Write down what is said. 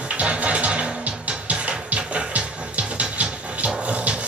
(no speech)